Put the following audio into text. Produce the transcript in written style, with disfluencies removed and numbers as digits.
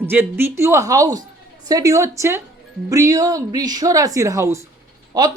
যে দ্বিতীয় হাউস সেটি হচ্ছে বৃষ রাশির হাউস।